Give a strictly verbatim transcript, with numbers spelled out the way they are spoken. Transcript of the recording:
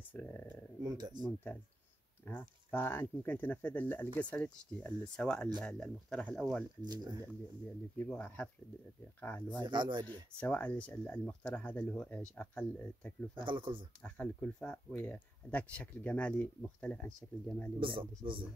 ممتاز. ممتاز. ها، فانت ممكن تنفذ الجسر اللي تشتي، سواء المقترح الأول اللي اللي اللي فيه حفر في قاع الوادي، في قاع الوادي، سواء المقترح هذا اللي هو إيش أقل تكلفة، أقل كلفه، أقل كلفه، وذاك شكل جمالي مختلف عن الشكل الجمالي. بالضبط بالضبط.